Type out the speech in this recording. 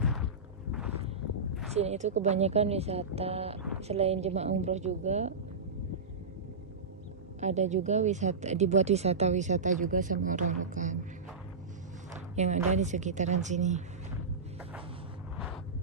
Sini itu kebanyakan wisata, selain jemaah umroh juga ada juga wisata, dibuat wisata-wisata juga sama orang lokal yang ada di sekitaran sini.